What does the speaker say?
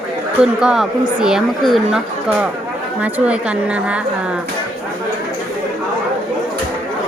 เพื่อนก็เพิ่งเสียเมื่อคืนเนาะก็มาช่วยกันนะคะ